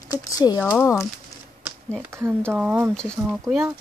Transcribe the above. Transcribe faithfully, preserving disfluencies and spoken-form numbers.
끝이에요. 네, 그런 점 죄송하고요.